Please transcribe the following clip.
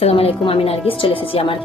আসসালামু আলাইকুম, আমি নার্গিস চলে এসেছি আমার।